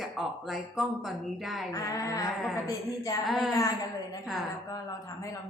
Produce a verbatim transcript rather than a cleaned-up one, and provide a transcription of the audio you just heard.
จะออกไลฟ์กล้องตอนนี้ได้ อ่า เนี่ย ปกติที่จะไม่กล้ากันเลยนะคะ ค่ะ แล้วก็เราทำให้เรา